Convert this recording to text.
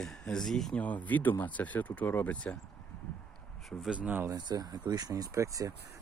З їхнього відома це все тут робиться. Щоб ви знали, це екологічна інспекція.